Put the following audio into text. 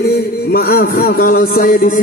Maaf kalau saya di